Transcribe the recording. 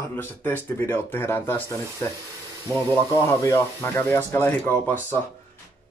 Mahdolliset testivideot tehdään tästä nyt. Mulla on tuolla kahvia. Mä kävin äsken lähikaupassa.